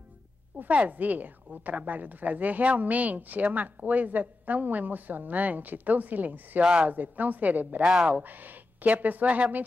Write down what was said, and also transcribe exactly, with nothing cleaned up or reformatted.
O fazer, o trabalho do fazer, realmente é uma coisa tão emocionante, tão silenciosa, tão cerebral, que a pessoa realmente